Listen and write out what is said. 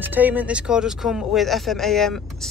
Entertainment, this car does come with FM, AM,